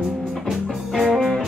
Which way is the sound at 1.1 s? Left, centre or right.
Centre.